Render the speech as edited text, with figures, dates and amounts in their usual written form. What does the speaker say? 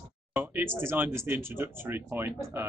It's designed as the introductory point.